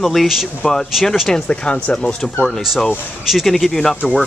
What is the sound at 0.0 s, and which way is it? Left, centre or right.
Speech, centre.